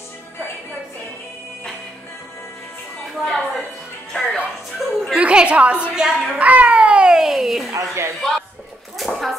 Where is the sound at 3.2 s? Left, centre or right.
Centre.